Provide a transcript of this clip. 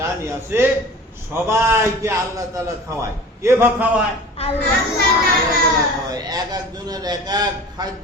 প্রাণী আছে সবাইকে আল্লাহ তাআলা খাওয়ায়। কে বা খাওয়ায়? আল্লাহ তাআলা খাওয়ায়। এক একজনের এক এক খাদ্য।